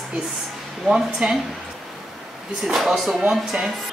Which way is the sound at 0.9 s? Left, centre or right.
Centre.